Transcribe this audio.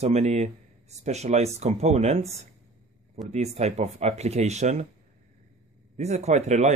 So many specialized components for this type of application. This is quite reliable.